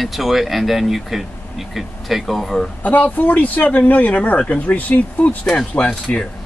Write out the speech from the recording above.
Into it, and then you could take over. About 47 million Americans received food stamps last year.